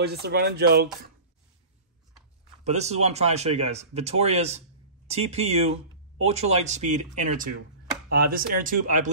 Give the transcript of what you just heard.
It's just a running joke. But this is what I'm trying to show you guys. Vittoria's TPU Ultralight Speed Inner Tube. This inner tube, I believe,